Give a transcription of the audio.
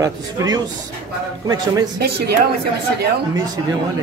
Pratos frios. Como é que chama isso? Mexilhão, esse é o mexilhão. Mexilhão, olha.